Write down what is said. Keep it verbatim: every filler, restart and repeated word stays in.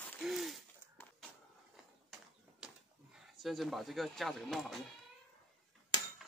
现在先把这个架子给弄好先。